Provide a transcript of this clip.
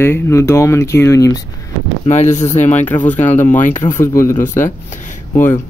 Ну, davomini keyin o'ynaymiz. Mayli do'stlar, sizlar Minecraft o'z kanalida Minecraft bo'ldi do'stlar. Voy.